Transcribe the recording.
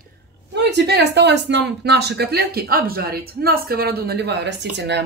Ну и теперь осталось нам наши котлетки обжарить. На сковороду наливаю растительное